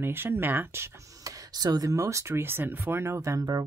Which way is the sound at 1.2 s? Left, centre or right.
Right.